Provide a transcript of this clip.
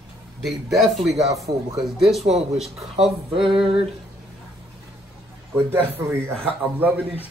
They definitely got full because this one was covered. But definitely, I'm loving these.